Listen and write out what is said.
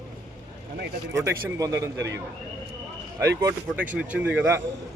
Protection పొందడం జరిగింది. High court protection ఇచ్చింది కదా.